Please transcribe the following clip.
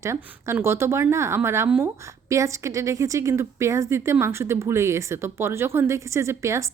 কারণ গতবার না আমার আম্মু পেঁয়াজ কেটে রেখেছে, কিন্তু পেঁয়াজ দিতে মাংসতে ভুলে গেছে। তো পরে যখন দেখেছে যে পেঁয়াজ